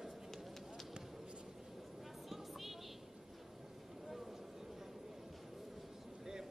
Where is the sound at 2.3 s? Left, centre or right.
Centre.